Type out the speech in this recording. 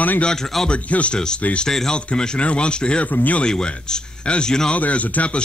Morning, Dr. Albert Hustis, the state health commissioner, wants to hear from newlyweds. As you know, there's a tempest.